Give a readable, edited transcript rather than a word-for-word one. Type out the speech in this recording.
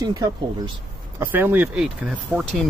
Cup holders. A family of 8 can have 14